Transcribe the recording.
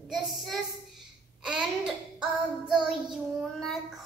This is end of the unicorn.